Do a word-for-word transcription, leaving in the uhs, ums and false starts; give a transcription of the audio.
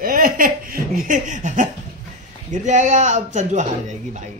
गिर जाएगा अब संजू हार जाएगी भाई।